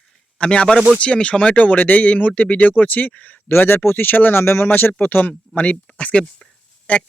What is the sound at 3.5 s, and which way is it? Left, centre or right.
Speech, left.